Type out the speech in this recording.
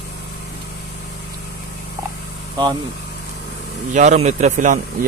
Tahmin yarım litre falan.